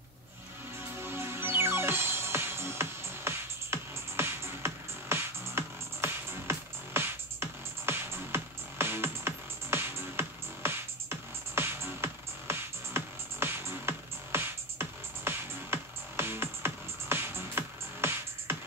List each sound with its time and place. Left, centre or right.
0.9 s music: right